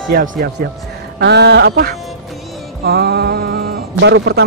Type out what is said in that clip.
Siap, siap, siap. Apa? Baru pertama.